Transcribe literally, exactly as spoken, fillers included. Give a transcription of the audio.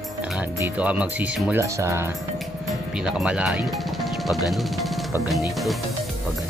Ah, dito ka magsisimula sa pinakamalayo. Pag ganun, pag ganito, pag ganito.